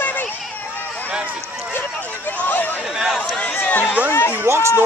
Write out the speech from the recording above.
He walks.